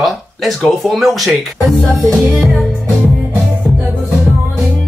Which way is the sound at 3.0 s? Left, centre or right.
Right.